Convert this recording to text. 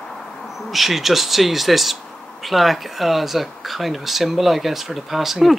She just sees this plaque as a kind of a symbol, I guess, for the passing of